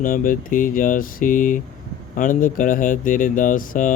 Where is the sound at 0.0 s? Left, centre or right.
Left.